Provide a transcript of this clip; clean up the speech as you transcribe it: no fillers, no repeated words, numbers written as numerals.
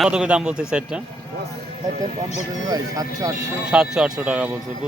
কত করে দাম বলছে সাইডটা? কম বলতে ভাই 700 800। 700-800 টাকা বলছে।